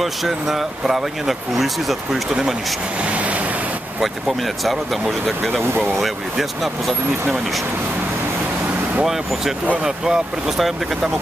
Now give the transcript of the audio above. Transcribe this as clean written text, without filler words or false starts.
На правење на кулиси зад кои што нема ништо. Кога ќе помине царот да може да гледа убаво лево и десно, а позади нив нема ништо. Ова ме подсетува на тоа, претпоставувам дека таму.